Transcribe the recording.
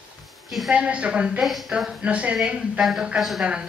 Quizá en nuestro contexto no se den tantos casos de abandono.